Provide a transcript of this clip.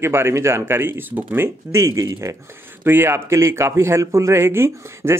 के बारे में जानकारी इस बुक में दी गई है। तो ये आपके लिए काफ़ी हेल्पफुल रहेगी। जैसे।